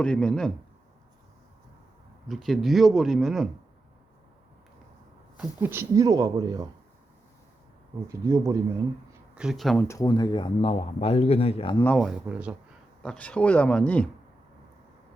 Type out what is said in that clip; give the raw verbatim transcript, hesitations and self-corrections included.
버리면은 이렇게 뉘어버리면은 붓끝이 위로 가버려요. 이렇게 뉘어버리면 그렇게 하면 좋은 획이 안 나와. 맑은 획이 안 나와요. 그래서 딱 세워야만이.